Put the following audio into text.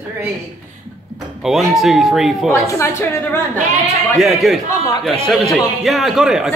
3. Oh, 1, 2, 3, 4. Right, can I turn it around now? Yeah, good. Come on, Mark. Yeah, 70. Yeah, I got it.